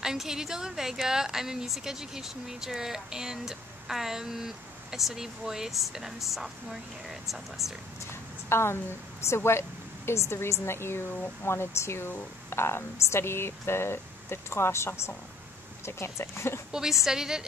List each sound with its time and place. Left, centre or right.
0.0 s speech: centre
8.1 s a sound: left
9.2 s speech: left
17.0 s speech: centre